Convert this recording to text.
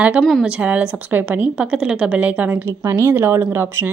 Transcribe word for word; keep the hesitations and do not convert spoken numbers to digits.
மறக்காம நம்ம சேனலை சப்ஸ்கிரைப் பண்ணி பக்கத்தில் இருக்க பெல் ஐக்கானை கிளிக் பண்ணி அதில் ஆளுங்கிற ஆப்ஷனை.